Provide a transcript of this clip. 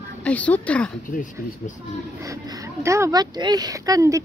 Ay, sutra. Today is Christmas Eve. Da, but eh, kan.